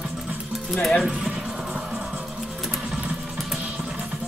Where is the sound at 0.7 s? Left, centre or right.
Centre.